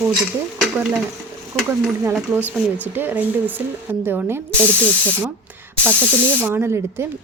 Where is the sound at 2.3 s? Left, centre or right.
Right.